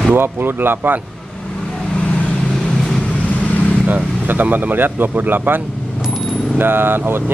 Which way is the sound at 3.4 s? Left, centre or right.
Left.